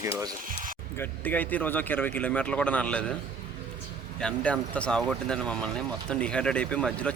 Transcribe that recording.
ఈరోజు గట్టిగా అయితే ఈరోజు ఒక 20 కిలోమీటర్లు కూడా నడలేదు. ఎండ అంత సాగుకొట్టిందండి మమ్మల్ని. మొత్తం డిహైడ్రేట్ అయిపోయి మధ్యలో.